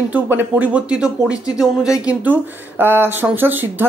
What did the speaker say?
কিন্তু মানে পরিবর্তিত পরিস্থিতি অনুযায়ী কিন্তু সংসদ সিদ্ধান্ত।